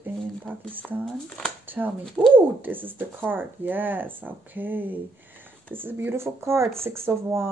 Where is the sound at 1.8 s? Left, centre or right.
Right.